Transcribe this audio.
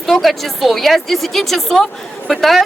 Столько часов. Я с 10 часов пытаюсь.